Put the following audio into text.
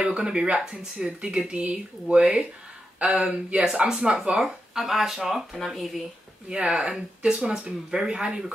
We're going to be reacting to Digga D Woy. Yeah, so I'm Samantha. I'm Aisha. And I'm Evie. Yeah, and this one has been very highly